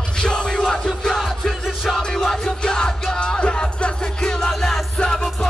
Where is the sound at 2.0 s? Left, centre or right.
Centre.